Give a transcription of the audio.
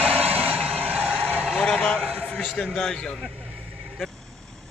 Bu araba Mitsubishi'den daha iyi abi.